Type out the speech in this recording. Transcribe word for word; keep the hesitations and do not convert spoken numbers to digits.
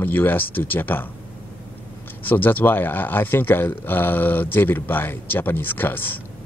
U S to Japan. So that's why I, I think uh, uh, they will buy Japanese cars.